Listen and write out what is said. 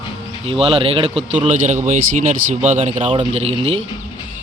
ఇవాళ రేగడి కొత్తూరులో జరగబోయే సీనియర్స్ విభాగానికి రావడం జరిగింది.